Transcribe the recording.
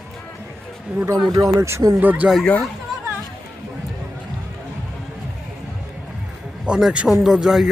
মোটামুটি অনেক সুন্দর জায়গা, অনেক সুন্দর জায়গা।